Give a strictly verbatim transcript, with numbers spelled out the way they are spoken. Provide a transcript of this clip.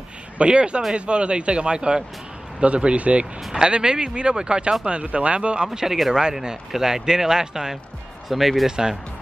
But here are some of his photos that he took of my car. Those are pretty sick. And then maybe meet up with Cartel Funds with the Lambo. I'm gonna try to get a ride in that because I didn't last time. So maybe this time.